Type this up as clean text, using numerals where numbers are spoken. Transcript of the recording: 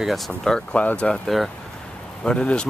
We got some dark clouds out there, but it is.